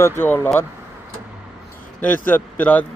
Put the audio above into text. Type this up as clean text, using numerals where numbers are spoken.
Diyorlar. Neyse biraz.